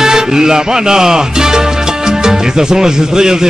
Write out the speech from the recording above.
La Habana. Estas son las estrellas de